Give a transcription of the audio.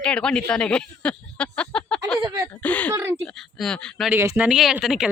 ಹಿಡ್ಕೊಂಡು ನಿಂತವನೆ ಗೈಸ್. ನೋಡಿ ಗೈಸ್, ನನಗೆ ಹೇಳ್ತಾನೆ.